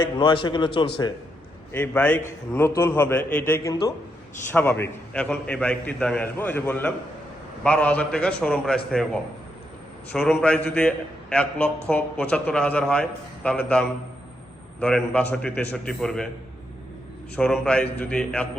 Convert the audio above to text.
900 kilo চলছে, এই bike নতুন হবে, এইটাই কিন্তু স্বাভাবিক। এখন এই বাইকটির দামে আসবো। ওই যে বললাম 12,000 টাকা শোরুম প্রাইস থেকে কম। শোরুম প্রাইস যদি 1,75,000 হয়, তাহলে দাম ধরেন 62-63 পড়বে। শোরুম প্রাইস যদি এক